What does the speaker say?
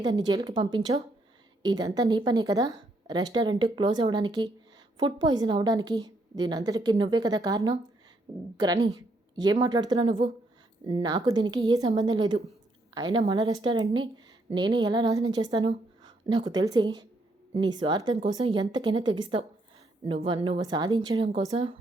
దాన్ని జైలుకి పంపించావు. ఇదంతా నీ పనే కదా. రెస్టారెంట్ క్లోజ్ అవడానికి, ఫుడ్ పాయిజన్ అవడానికి దీనంతటికీ నువ్వే కదా కారణం. గ్రని, ఏం మాట్లాడుతున్నావు నువ్వు? నాకు దీనికి ఏ సంబంధం లేదు. అయినా మన రెస్టారెంట్ని నేనే ఎలా నాశనం చేస్తాను? నాకు తెలిసి నీ స్వార్థం కోసం ఎంతకైనా తెగిస్తావు. నువ్వు సాధించడం కోసం.